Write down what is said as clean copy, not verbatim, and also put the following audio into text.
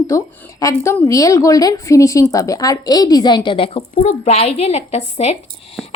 কিন্তু একদম রিয়েল গোল্ডের ফিনিশিং পাবে। আর এই ডিজাইনটা দেখো, পুরো ব্রাইডাল একটা সেট।